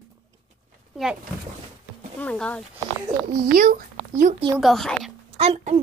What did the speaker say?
Yeah. Oh my god. You go hide. I'm.